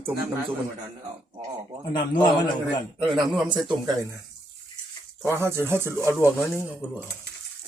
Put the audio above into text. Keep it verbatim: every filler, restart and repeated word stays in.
ต้มน้ำซุปมัน เอาออกว่า เอาน้ำนัวมันเอาเพื่อน เออน้ำนัวมันใส่ต้มไก่นะเพราะว่าเขาจะเขาจะเอาลวกน้อยนึงเอาก็ลวกเอา